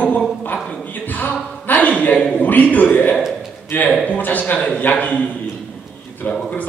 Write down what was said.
봤더니 이게 다 나의 이야기고 우리들의 부모 자식 간의 이야기더라고요. 그래서.